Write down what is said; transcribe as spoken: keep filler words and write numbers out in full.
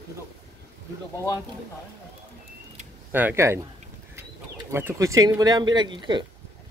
Duduk duduk bawah tu dengar. Ha kan? Mata kucing ni boleh ambil lagi ke?